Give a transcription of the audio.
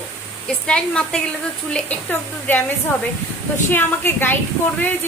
Style মারতে গেলে তো চুলে একটু একটু ড্যামেজ হবে, তো সে আমাকে গাইড করবে যে।